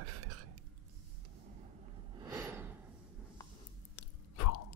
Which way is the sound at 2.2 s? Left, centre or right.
Centre.